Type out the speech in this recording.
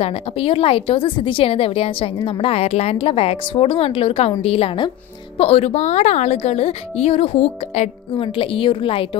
ആണ്. അപ്പോൾ ഈ ഒരു ലൈറ്റ് ഹൗസ് സ്ഥിതി ചെയ്യുന്നത് എവിടെയാണെന്ന് വെച്ച് കഴിഞ്ഞാൽ നമ്മുടെ അയർലാൻഡിലെ വാക്സ്ഫോർഡ് എന്ന് പറഞ്ഞിട്ടുള്ള ഒരു കൗണ്ടിയിലാണ്. അപ്പോൾ ഒരുപാട് ആളുകൾ ഈ ഒരു ഹൂക്ക് എന്ന് പറഞ്ഞിട്ടുള്ള ഈ ഒരു ലൈറ്റ്